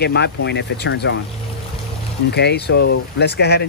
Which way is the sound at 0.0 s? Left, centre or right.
Left.